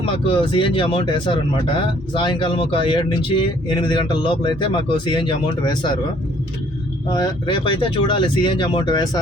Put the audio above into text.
మాకు CNG amount వేశారనమాట. సాయంకాలం ఒక 7 నుంచి 8 గంటల లోపల అయితే మాకు సిఎన్జి అమౌంట్ వేశారు. రేపైతే చూడాలి సిఎన్జి అమౌంట్ వేస్తారు.